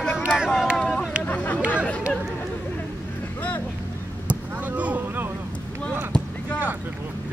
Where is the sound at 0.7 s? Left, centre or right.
Centre.